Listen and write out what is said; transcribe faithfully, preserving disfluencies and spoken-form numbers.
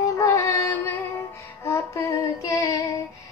맘을 아프게.